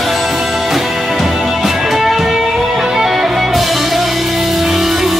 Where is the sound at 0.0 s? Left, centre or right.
Centre.